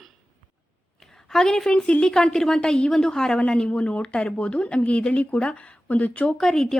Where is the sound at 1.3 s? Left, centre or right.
Centre.